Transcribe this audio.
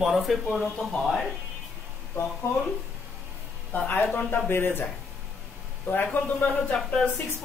বরফে পরিণত হয় তখন তার আয়তনটা বেড়ে যায়। তো এখন তোমরা চ্যাপ্টার 6।